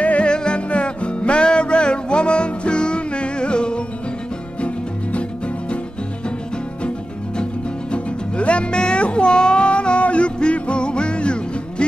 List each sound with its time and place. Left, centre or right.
0.2 s music: left
4.6 s music: left
7.9 s music: left
8.7 s a sound: left